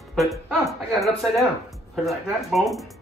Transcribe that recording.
But, oh, I got it upside down. Put it like that, boom.